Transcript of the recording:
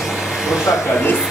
Prosta calle.